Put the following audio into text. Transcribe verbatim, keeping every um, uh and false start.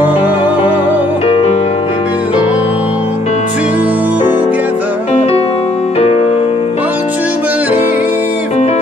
We belong together. Won't you believe?